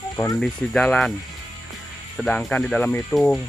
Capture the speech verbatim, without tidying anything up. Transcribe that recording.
Kondisi jalan. Sedangkan di dalam itu.